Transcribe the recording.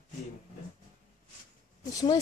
Я ему, да? В смысле?